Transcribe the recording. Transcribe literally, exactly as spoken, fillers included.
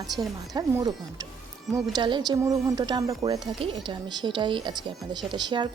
মাছের মাথার মুড়ো ঘন্ট। মুগ ডালের যে মুড়ো ঘন্টটা আমরা করে থাকি, এটা আমি সেটাই আজকে আপনাদের সাথে শেয়ার।